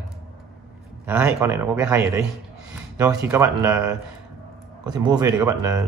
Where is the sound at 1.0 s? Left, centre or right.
Centre.